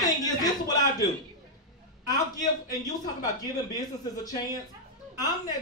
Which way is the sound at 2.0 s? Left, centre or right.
Centre.